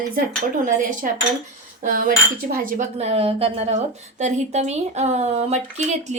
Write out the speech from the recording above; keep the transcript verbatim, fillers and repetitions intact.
आणि झटपट होणारी अशी आपण मटकीची भाजी बघणार करणार आहोत. तर इथं मी मटकी घेतली.